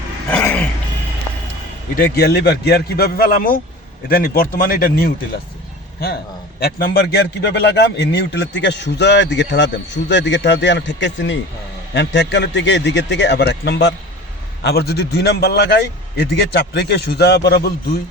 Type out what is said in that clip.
এটা gear liver, gear কিভাবে ফেলামু এটা নি, বর্তমানে এটা নিউট্রাল আছে। হ্যাঁ, 1 নাম্বার গিয়ার কিভাবে লাগাম, এই নিউট্রালের থেকে সোজা এদিকে ঠেলা দেম, সোজা এদিকে ঠেলা দিয়ে ঠেকাইছি নি, এখন ঠেকানোর থেকে এদিকে থেকে আবার 1 নাম্বার, আবার যদি 2 নাম্বার লাগাই এদিকে চাপ রেখে সোজা বরাবর 2।